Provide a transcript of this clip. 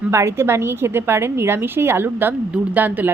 বাড়িতে বানিয়ে খেতে পারেন। নিরামিষ এই আলুর দম দুর্দান্ত লাগে।